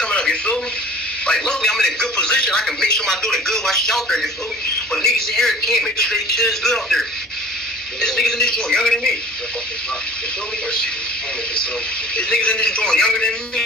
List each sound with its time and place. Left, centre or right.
0.0 s radio: centre
1.2 s a man's voice: centre
12.2 s speech: left